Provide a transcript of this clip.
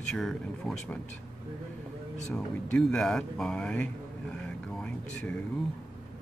Enforcement. So we do that by going to